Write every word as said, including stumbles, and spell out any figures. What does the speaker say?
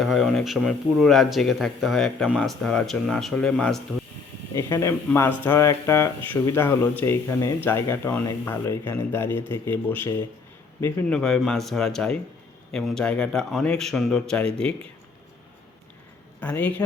হয়, অনেক সময় পুরো রাত জেগে থাকতে হয় একটা মাছ ধরার জন্য। আসলে মাছ ধ এখানে মাছ ধরার একটা সুবিধা হলো যে এখানে জায়গাটা অনেক ভালো, এখানে দাঁড়িয়ে থেকে বসে বিভিন্নভাবে মাছ ধরা যায় এবং জায়গাটা অনেক সুন্দর চারিদিক। আর এইখানে।